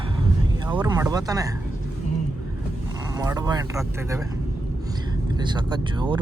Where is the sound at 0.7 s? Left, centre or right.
Centre.